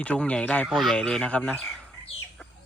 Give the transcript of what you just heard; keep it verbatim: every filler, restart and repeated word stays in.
จงใหญ่ได้พ่อใหญ่เลยนะครับนะ